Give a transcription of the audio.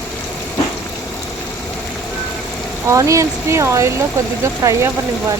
ఆనియన్స్ని ఆయిల్లో కొద్దిగా ఫ్రై అవ్వనివ్వాలి.